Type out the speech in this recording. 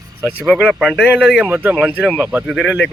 చచ్చిపోకుండా పంట ఏం లేదు ఇక, మొత్తం మంచిగా బతుకు.